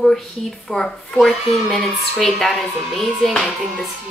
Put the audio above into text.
Overheat for 14 minutes straight. That is amazing. I think this